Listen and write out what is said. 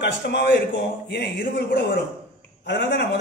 கஷ்டமாகவே இருக்கும், ஏன் இருமல் கூட வரும். அதனால தான் நான்.